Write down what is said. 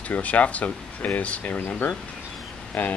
to your shaft, so it is area number. And